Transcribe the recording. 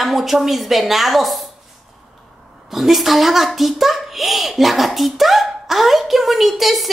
Mucho mis venados. ¿Dónde está la gatita? ¿La gatita? ¡Ay, qué bonita es!